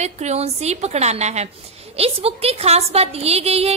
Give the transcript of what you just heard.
Crayon से ही पकड़ाना है। इस बुक की खास बात ये गई है।